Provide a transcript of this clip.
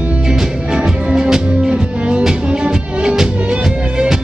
(no speech)